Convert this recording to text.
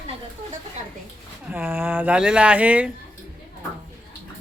हा, झालेला आहे.